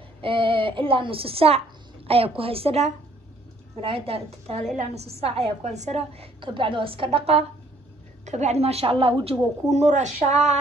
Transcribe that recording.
Ilaa nusu saac ayaa ku haysanaa maraayada inta taala, ilaa nusu saac ayaa ku haysanaa. Kabacdi waa iska dhaqaa. Kabacdi, maasha Allah, wejiga waa kuu nurashaa.